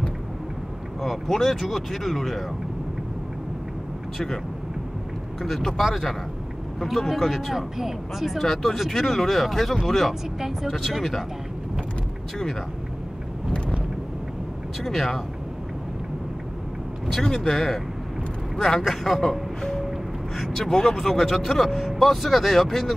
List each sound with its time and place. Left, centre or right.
1.0 s speech: centre
5.4 s speech: centre
8.4 s speech: centre
14.8 s speech: centre
17.1 s speech: centre
20.5 s speech: centre